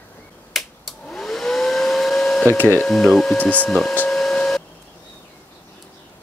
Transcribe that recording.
Okay, no, it is not.